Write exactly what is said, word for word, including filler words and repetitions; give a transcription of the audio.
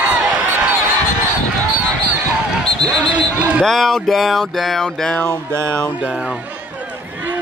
Down, down, down, down, down, down.